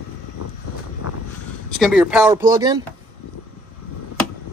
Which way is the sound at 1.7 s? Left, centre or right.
Centre.